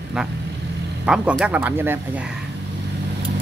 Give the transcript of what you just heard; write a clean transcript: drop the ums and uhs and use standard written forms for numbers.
Đó. Bấm còn rất là mạnh nha anh em.